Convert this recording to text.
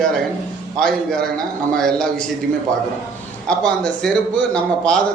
காரகன், ஆயுள் காரகனை நம்ம எல்லா விஷயத்தையுமே பார்க்குறோம். அப்போ அந்த செருப்பு நம்ம பாத.